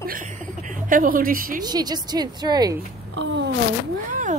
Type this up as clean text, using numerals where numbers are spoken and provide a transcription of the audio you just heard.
How old is she? She just turned 3. Oh, wow.